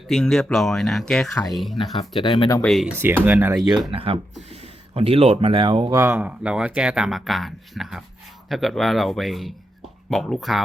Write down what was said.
ติ้งเรียบร้อยนะ แก้ไขนะครับ จะได้ไม่ต้องไปเสียเงินอะไรเยอะนะครับ คนที่โหลดมาแล้วก็เราก็แก้ตามอาการนะครับ ถ้าเกิดว่าเราไป บอกลูกค้า